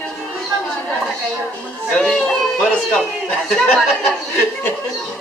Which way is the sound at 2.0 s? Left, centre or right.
Centre.